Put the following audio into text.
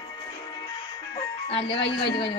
അല്ല, കഴിഞ്ഞു കഴിഞ്ഞു കഴിഞ്ഞു.